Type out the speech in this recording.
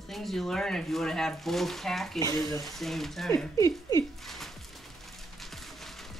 Things you learn if you would have had both packages at the same time.